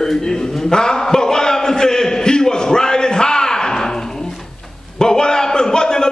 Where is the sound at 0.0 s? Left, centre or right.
Centre.